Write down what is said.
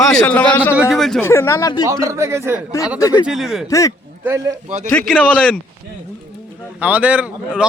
মাশাআল্লাহ, তুমি কি বলছো? না না, ঠিক। পাউডার পেয়ে গেছে, আদা তো বেঁচে নিবে। ঠিক ঠিক কিনা বলেন? আমাদের।